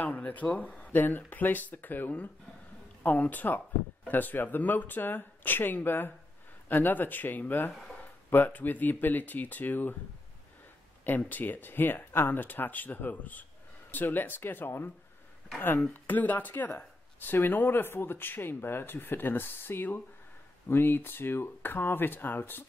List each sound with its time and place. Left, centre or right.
0.0 s speech: left
11.1 s speech: left
15.9 s speech: left